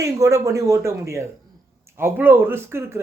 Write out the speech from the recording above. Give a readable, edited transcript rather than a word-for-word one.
கூட பண்ணி ஓட்ட முடியாது. அவ்வளோ ரிஸ்க் இருக்கிற.